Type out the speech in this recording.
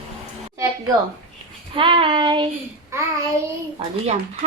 Set, go. Hi! Hi. O, Liam.